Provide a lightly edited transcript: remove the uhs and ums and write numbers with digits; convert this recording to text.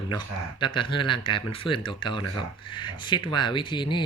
เนาะ ครับ แล้วก็หื้อร่างก๋ายมันฟื้นตั๋วเก่านะครับ ครับ ครับ กึ๊ดว่าวิธีนี้